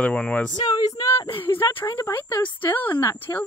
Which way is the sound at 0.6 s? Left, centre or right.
Left.